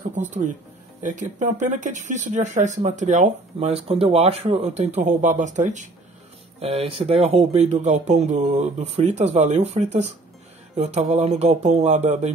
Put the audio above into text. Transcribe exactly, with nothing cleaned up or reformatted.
Que eu construí. É que é uma pena que é difícil de achar esse material, mas quando eu acho eu tento roubar bastante. É, esse daí eu roubei do galpão do, do Fritas, valeu, Fritas. Eu tava lá no galpão lá da, da